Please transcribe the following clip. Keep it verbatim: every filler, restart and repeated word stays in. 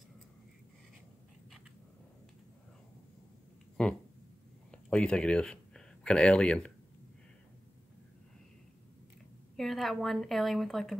Hmm. What do you think it is? What kind of alien? You know that one alien with like the